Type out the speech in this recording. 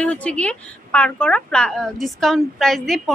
হচ্ছে গিয়ে পার করা ডিসকাউন্ট প্রাইস দিয়ে।